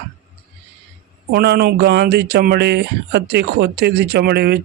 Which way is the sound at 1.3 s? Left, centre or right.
Right.